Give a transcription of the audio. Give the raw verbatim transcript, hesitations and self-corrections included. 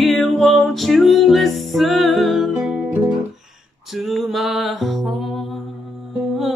Won't you listen to my heart?